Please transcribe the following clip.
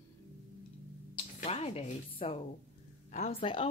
Friday. So I was like, oh,